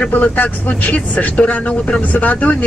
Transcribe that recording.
Было так случиться, что рано утром за водой.